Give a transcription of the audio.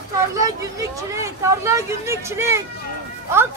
Tarla günlük çilek, tarla günlük çilek. Al.